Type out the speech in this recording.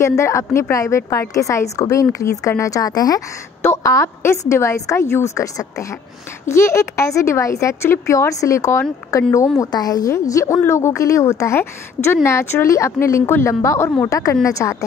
के अंदर अपने प्राइवेट पार्ट के साइज़ को भी इंक्रीज़ करना चाहते हैं तो आप इस डिवाइस का यूज़ कर सकते हैं। ये एक ऐसे डिवाइस है, actually pure silicon condom होता है। ये उन लोगों के लिए होता है जो नेचुरली अपने लिंग को लंबा और मोटा करना चाहते हैं।